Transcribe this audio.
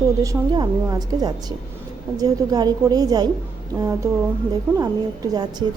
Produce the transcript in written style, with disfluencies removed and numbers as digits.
তো ওদের সঙ্গে আমিও আজকে যাচ্ছি, যেহেতু গাড়ি করেই যাই। তো দেখুন আমিও একটু যাচ্ছি।